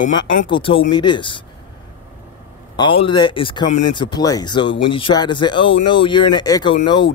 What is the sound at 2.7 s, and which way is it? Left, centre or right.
Speech, centre.